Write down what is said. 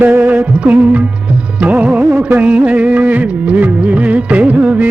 മോഹങ്ങൾ തെരുവിൽ.